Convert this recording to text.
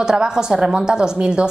Trabajo se remonta a 2012.